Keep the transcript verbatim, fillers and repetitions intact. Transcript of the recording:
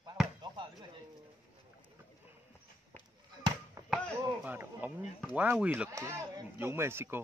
Pha đập bóng quá quy lực của Vũ Mexico.